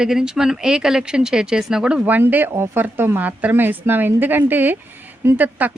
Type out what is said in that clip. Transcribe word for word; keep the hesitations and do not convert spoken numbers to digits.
దగ్గర నుంచి మనం ఏ కలెక్షన్ షేర్ చేసినా కూడా వన్ డే ఆఫర్తో మాత్రమే ఇస్తున్నాం. ఎందుకంటే ఇంత తక్కువ.